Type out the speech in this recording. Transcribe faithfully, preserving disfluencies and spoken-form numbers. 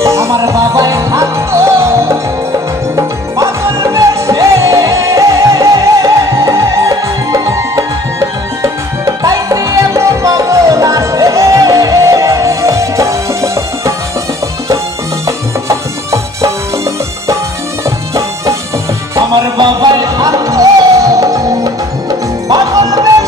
আমার বাবাই থাকতো পাগল বেশে, তাইতে এত পাগল আসে। আমার বাবাই থাকতো পাগল।